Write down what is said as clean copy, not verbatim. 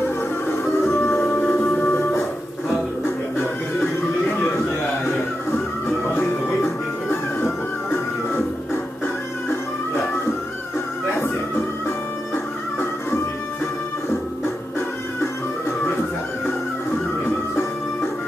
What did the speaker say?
Harder. Yeah, because you're jamming yourself. Yeah. You want to get away from it, don't go towards it, get away from it. Yeah. That's the idea. See? Because here's what's happening is, what you're doing is, you're